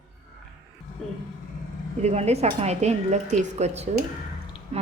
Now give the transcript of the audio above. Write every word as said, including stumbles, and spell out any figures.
ఇదిగోండి, సగం అయితే ఇందులోకి తీసుకోవచ్చు.